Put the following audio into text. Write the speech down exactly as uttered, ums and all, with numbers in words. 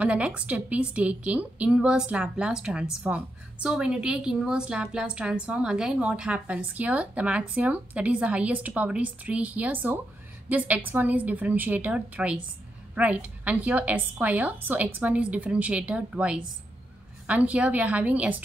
And the next step is taking inverse Laplace transform. So when you take inverse Laplace transform, again what happens here? The maximum, that is the highest power is three here. So this x one is differentiated thrice, right? And here s square, so x one is differentiated twice. And here we are having s.